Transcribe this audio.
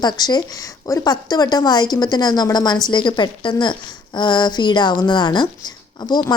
പക്ഷേ ഒരു 10 വട്ടം വായിക്കുമ്പോൾ തന്നെ അത് നമ്മുടെ മനസ്സിലേക്ക് പെട്ടെന്ന് ഫീഡാവുന്നതാണ്. അപ്പോൾ.